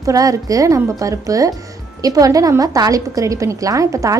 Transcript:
சூப்பராக இருக்குது நம்ம பருப்பு. இப்போ வந்துட்டு நம்ம தாளிப்புக்கு ரெடி பண்ணிக்கலாம். இப்போ